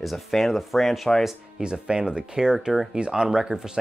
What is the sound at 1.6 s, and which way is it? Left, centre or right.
Speech, centre.